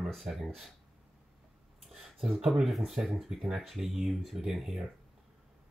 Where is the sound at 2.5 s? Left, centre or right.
Centre.